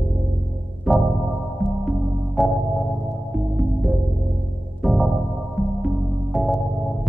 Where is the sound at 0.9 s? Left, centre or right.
Centre.